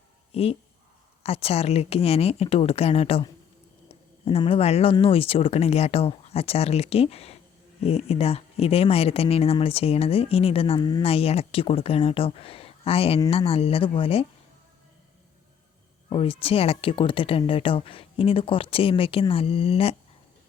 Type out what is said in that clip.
ഈ അച്ചാറിലേക്ക് ഞാൻ ഇട്ട് കൊടുക്കുകയാണ് കേട്ടോ. നമ്മൾ വെള്ളമൊന്നും ഒഴിച്ച് കൊടുക്കണില്ല കേട്ടോ അച്ചാറിലേക്ക്. ഇതേമാതിരി തന്നെയാണ് നമ്മൾ ചെയ്യണത്. ഇനി ഇത് നന്നായി ഇളക്കി കൊടുക്കുകയാണ് കേട്ടോ. ആ എണ്ണ നല്ലതുപോലെ ഒഴിച്ച് ഇളക്കി കൊടുത്തിട്ടുണ്ട് കേട്ടോ. ഇനി ഇത് കുറച്ച് കഴിയുമ്പോഴേക്കും നല്ല